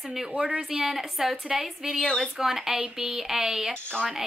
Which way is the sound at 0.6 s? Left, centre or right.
Centre.